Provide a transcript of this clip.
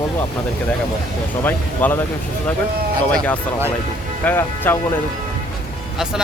বলবো, আপনাদেরকে দেখাবো। তো সবাই ভালো থাকবেন, সুস্থ থাকবেন। সবাইকে আসসালামু আলাইকুম। কাকা চাও বলে।